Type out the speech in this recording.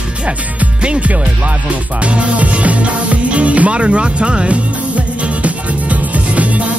Yes. Painkiller, Live 105. Modern Rock Time.